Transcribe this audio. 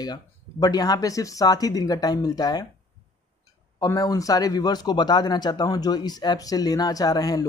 But यहाँ पे सिर्फ 7 ही दिन का टाइम मिलता है। और मैं उन सारे व्यूवर्स को बता देना चाहता हूँ जो इस ऐप से लेना चाह रहे हैं।